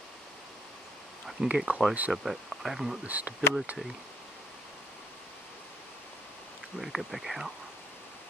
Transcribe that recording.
I can get closer, but I haven't got the stability. I better go back out.